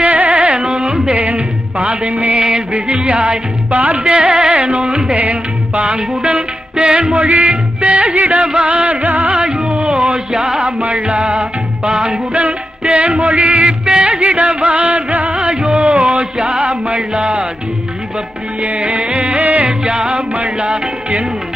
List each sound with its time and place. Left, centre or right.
0.0 s carnatic music: right
1.1 s music: right
4.0 s carnatic music: right
4.5 s music: right
5.2 s music: right
6.7 s music: right
9.3 s music: right
10.3 s carnatic music: centre
10.8 s music: right
11.9 s carnatic music: right
12.3 s music: right
18.6 s music: right
20.0 s carnatic music: right
20.3 s music: right